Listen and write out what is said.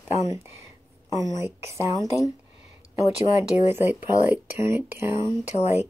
like sound thing. And what you want to do is like probably turn it down to like